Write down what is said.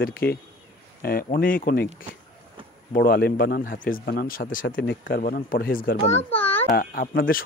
অনেক অনেক বড় আলেম বানান, হাফেজ বানান, সাথে সাথে নেককার বানান, পরহেজগার বানান। আপনাদের।